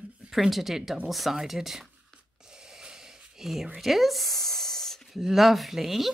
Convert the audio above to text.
Printed it double-sided. Here it is. Lovely.